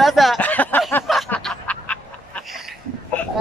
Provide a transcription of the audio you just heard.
Sasa.